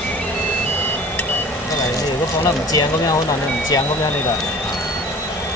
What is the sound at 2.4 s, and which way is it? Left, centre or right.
Speech, left.